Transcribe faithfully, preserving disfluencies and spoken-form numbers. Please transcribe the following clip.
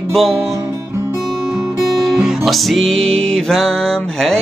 A szívem.